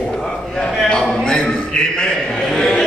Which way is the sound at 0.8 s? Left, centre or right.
Centre.